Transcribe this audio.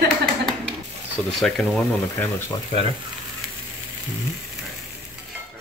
So the second one on the pan looks much better.